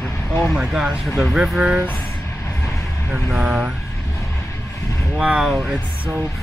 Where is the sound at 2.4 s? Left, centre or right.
Left.